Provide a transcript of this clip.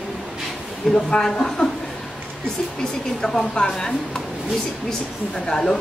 Ilocano, pisik-pisik in Kapampangan, wisik-wisik in Tagalog.